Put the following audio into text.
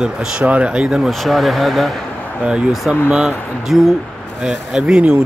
الشارع أيضا، والشارع هذا يسمى ديو أفينيو.